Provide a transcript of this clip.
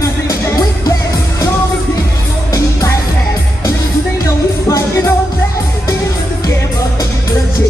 Whiplash, call me bitch, gon' be like that. Little do they know he's biting on that. Then the scammer, he's legit.